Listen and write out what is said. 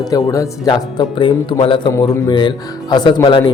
तेवढंच जास्त प्रेम तुम्हाला समोरून मिळेल, असंच मला नेहमी.